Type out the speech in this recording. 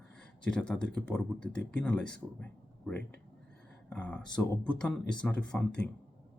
যেটা তাদেরকে পরবর্তীতে পেনালাইজ করবে, রাইট? সো অভ্যুত্থান is not a fun thing.